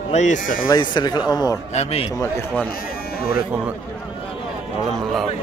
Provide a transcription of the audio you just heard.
الله يسر، الله يسر لك الأمور. امين. ثم الاخوان نوريكم. الله.